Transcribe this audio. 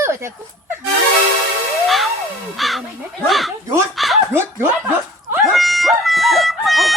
อแต่กู หยุดหยุดหยุดหยุด